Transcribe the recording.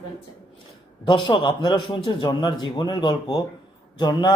চাই। দর্শক, আপনারা শুনছেন ঝর্ণার জীবনের গল্প। ঝর্ণা।